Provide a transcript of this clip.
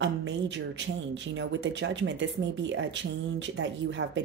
a major change. You know, with the Judgment, this may be a change that you have been